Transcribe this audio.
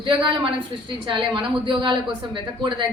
ఉద్యోగాలు మనం సృష్టించాలి, మనం ఉద్యోగాల కోసం వెతకూడదని.